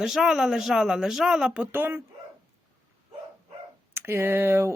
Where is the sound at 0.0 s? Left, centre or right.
Centre.